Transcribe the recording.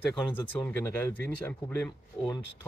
Der Kondensation generell wenig ein Problem und